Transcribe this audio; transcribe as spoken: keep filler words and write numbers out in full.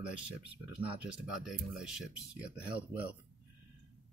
Relationships, but it's not just about dating relationships. You got the health, wealth,